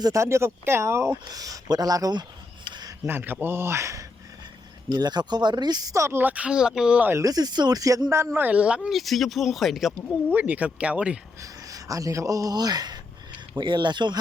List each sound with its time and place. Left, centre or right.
0.0 s speech: right
1.3 s speech: right
2.6 s a sound: right
3.1 s speech: right
4.9 s speech: right
5.9 s speech: right; by 7.0 s centre
7.2 s speech: right
8.1 s speech: right; by 8.9 s centre
8.9 s speech: centre
10.2 s speech: right
11.7 s speech: right
13.6 s speech: right